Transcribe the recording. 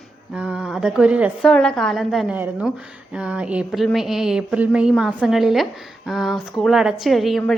അതൊക്കെ ഒരു രസമുള്ള കാലം തന്നെയായിരുന്നു. ഏപ്രിൽ മെയ് മാസങ്ങളിൽ സ്കൂൾ അടച്ചു കഴിയുമ്പോൾ.